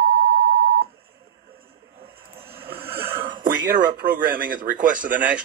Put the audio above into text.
We interrupt programming at the request of the National.